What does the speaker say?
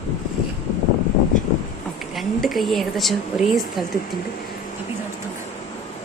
Okay, രണ്ട് കൈ ഏകദേശം ഒരേ സ്ഥലത്തെത്തിയിട്ടുണ്ട്. അപ്പം ഇതെടുത്തോണ്ട്.